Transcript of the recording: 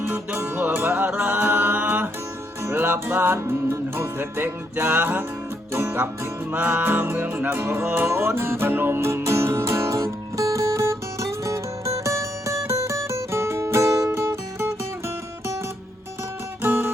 จนทั่วบารา กลับบ้านเฮาเถิดเด็กจ้าจงกลับขึ้นมาเมืองนครพนม